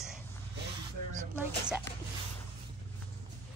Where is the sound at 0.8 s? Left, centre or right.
Right.